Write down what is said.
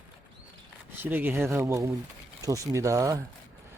시래기 해서 먹으면 좋습니다.